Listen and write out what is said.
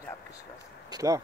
Abgeschlossen. Klar.